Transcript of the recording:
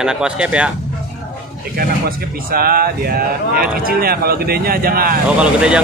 Aquascape ya. Ikan aquascape bisa dia. Ya kecilnya, kalau gedenya jangan. Oh, kalau gede jangan.